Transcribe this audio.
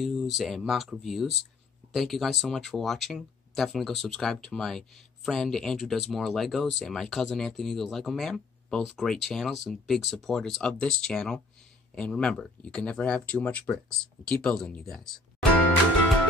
And mock reviews. Thank you guys so much for watching. Definitely go subscribe to my friend Andrew Does More Legos and my cousin Anthony the Lego Man. Both great channels and big supporters of this channel. And remember, you can never have too much bricks. Keep building, you guys.